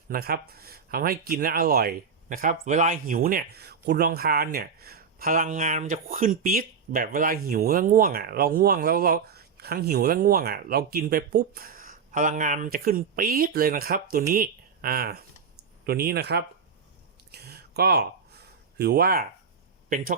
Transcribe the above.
นะครับทำให้กินแล้วอร่อยนะครับ เวลาหิวเนี่ย คุณลองทานเนี่ย พลังงานมันจะขึ้นปี๊ดแบบเวลาหิวแล้วง่วงอ่ะ เราง่วงแล้วเราทั้งหิวและง่วงอ่ะ เรากินไปปุ๊บ พลังงานมันจะขึ้นปี๊ดเลยนะครับ ตัวนี้ ตัวนี้นะครับ ก็ ถือว่าเป็นช็อก